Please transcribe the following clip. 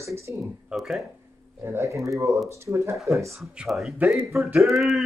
16. Okay. And I can reroll up to 2 attack dice. Try evade for days!